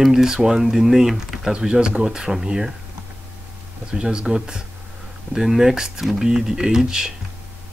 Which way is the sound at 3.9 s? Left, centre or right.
Centre.